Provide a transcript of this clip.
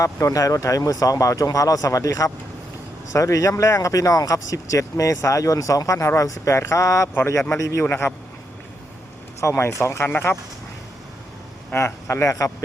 บนนไทยรถไถมือสองบ่าวจงพาเราสวัสดีครับ สวัสดีย่ำแรงครับพี่น้องครับ 17 เมษายน 2568 ครับ ขออนุญาตมารีวิวนะครับ เข้าใหม่ 2 คันนะครับ คันแรกครับ